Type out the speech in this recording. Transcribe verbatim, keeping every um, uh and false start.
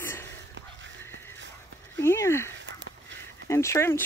Yeah. And trim.